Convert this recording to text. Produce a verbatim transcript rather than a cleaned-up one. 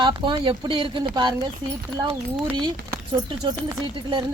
பார்ப்போம் எப்படி இருக்குன்னு பாருங்க. சீட்டுலாம் ஊறி சொட்டு சொட்டுன்னு சீட்டுக்குள்ள இருந்து.